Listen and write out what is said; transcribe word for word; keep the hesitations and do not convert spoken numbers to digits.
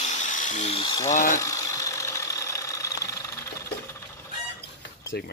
Move the slot. Take my